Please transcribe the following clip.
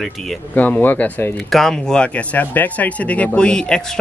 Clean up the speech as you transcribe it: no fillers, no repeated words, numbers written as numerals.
है। काम हुआ कैसा है जी? काम हुआ कैसा है। बैक साइड से देखें कोई एक्स्ट्रा।